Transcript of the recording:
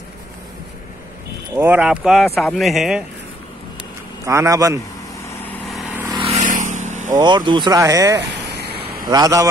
और आपका सामने है कान्हावन और दूसरा है राधावन।